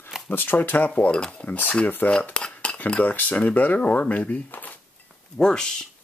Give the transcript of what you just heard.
Let's try tap water and see if that conducts any better or maybe worse.